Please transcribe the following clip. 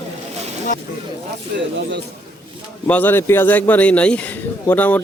বাজারে পেঁয়াজ একবারেই নাই মোটামুটি।